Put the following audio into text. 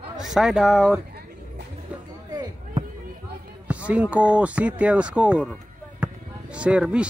Side out. 5-7 ang score. Service.